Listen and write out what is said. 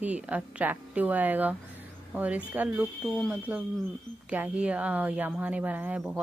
ही attractive आएगा। और इसका लुक तो मतलब क्या ही यामाहा ने बनाया है, बहुत।